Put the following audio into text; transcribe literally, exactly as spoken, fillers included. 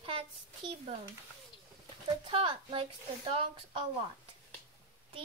Pat's T-Bone. The tot likes the dogs a lot.